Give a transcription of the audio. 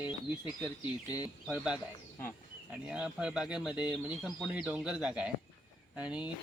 20 एकरची इथे फळबाग आहे. आणि या फळबागेमध्ये म्हणजे संपूर्ण ही डोंगर जागा आहे आणि.